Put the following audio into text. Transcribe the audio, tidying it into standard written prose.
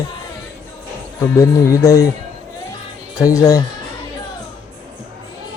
તો બેનની વિદાય થઈ જાય.